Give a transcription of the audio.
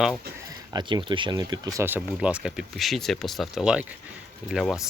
А тим, хто ще не підписався, будь ласка, підпишіться і поставте лайк. Для вас.